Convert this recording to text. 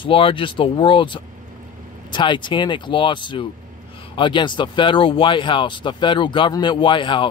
Largest, the world's titanic lawsuit against the federal White House, the federal government White House.